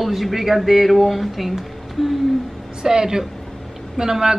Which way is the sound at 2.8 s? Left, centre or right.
Centre.